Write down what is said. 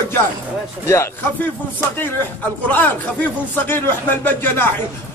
جان. جان. خفيف صغير، القرآن خفيف صغير يحمل بالجناح.